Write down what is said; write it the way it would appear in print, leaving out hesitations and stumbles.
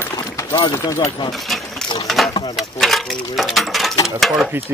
Roger, thumbs icon. As part of PT.